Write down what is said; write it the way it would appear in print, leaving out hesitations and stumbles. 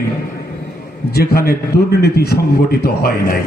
যেখানে দুর্নীতি সংগঠিত হয় নাই।